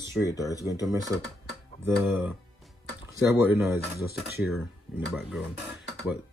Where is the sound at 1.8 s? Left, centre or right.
Centre.